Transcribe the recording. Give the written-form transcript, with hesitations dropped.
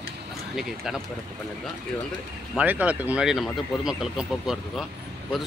இன்றைக்கி கணக்கெடுப்பு பண்ணியிருக்கோம். இது வந்து மழைக்காலத்துக்கு முன்னாடி நம்ம வந்து பொதுமக்களுக்கும் போக்குவரத்துக்கும் பொது.